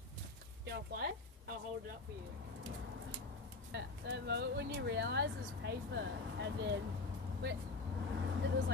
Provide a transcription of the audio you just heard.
Do you want to play? I'll hold it up for you. That moment when you realise it's paper and then it was like.